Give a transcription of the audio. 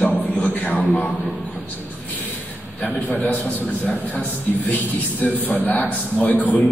Auf ihre Kernmarken konzentrieren. Damit war das, was du gesagt hast, die wichtigste Verlagsneugründung.